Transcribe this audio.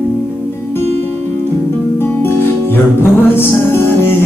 Your poison.